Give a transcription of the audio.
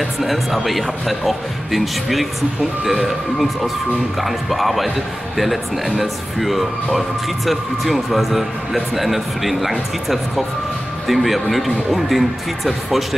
Letzten Endes, aber ihr habt halt auch den schwierigsten Punkt der Übungsausführung gar nicht bearbeitet, der letzten Endes für euren Trizeps beziehungsweise letzten Endes für den langen Trizepskopf, den wir ja benötigen, um den Trizeps vollständig